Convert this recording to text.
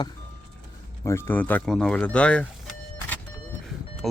Бачите, отак вона виглядає.